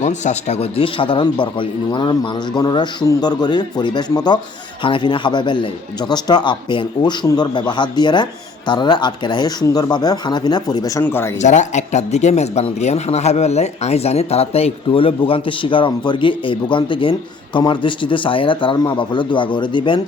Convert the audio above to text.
চেষ্টা গইজ্জি সাধারণ বরকল ইউনিয়নর মানুষগণরে সুন্দর গরি পরিবেশ মতো হানা ফিনা হাবাইবাল্লাই। যথেষ্ট আপ্যায়ন ও সুন্দর ব্যবহার দিয়েরে তারারে আটকে রাহি সুন্দরভাবে হানা ফিনা পরিবেশন গরা গিয়ে। যারা 1টার দিকে মেজবানত গিয়ন হানা হাইবাল্লাই, আঁই জানি তারাত্তে একটু অইলেও ভোগান্তির শিকার অন ফরগি। এই ভোগান্তিগিন ক্ষমার দৃষ্টিতে চাইয়েরে তারার মা বাফল্লাই দোয়া গরি দিবেন।